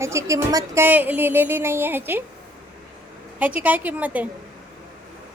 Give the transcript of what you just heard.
ह्याची किंमत काय लिहिलेली नाही आहे ह्याची. ह्याची काय किंमत आहे?